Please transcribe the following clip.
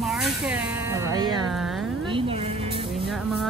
Market. So, ayan. Winner. Winner ang mga